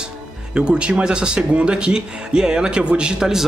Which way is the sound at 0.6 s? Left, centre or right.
Right.